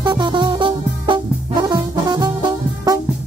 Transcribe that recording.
(no speech)